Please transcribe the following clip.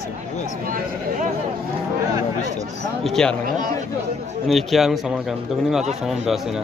2,5 ming, ha? Uni 2,5 ming somon ekan. 2,5 hazor somon budasi.